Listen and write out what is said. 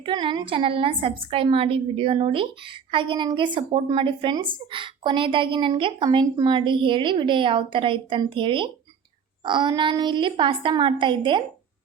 ನನ್ನ ಚಾನಲ್ನ ಸಬ್ಸ್ಕ್ರೈಬ್ ಮಾಡಿ, ವಿಡಿಯೋ ನೋಡಿ, ಹಾಗೆ ನನಗೆ ಸಪೋರ್ಟ್ ಮಾಡಿ ಫ್ರೆಂಡ್ಸ್. ಕೊನೆಯದಾಗಿ ನನಗೆ ಕಮೆಂಟ್ ಮಾಡಿ ಹೇಳಿ ವಿಡಿಯೋ ಯಾವ ಥರ ಇತ್ತಂತ ಹೇಳಿ. ನಾನು ಇಲ್ಲಿ ಪಾಸ್ತಾ ಮಾಡ್ತಾಯಿದ್ದೆ.